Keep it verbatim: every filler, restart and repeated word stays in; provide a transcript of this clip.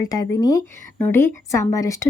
ಇದ್ದೀನಿ. ನೋಡಿ, ಸಾಂಬಾರು ಎಷ್ಟು.